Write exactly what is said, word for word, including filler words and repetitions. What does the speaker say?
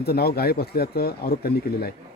त्यांचं नाव गायब असल्याचा आरोप त्यांनी केलेला आहे.